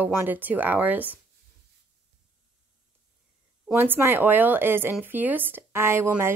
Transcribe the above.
1 to 2 hours. Once my oil is infused, I will measure.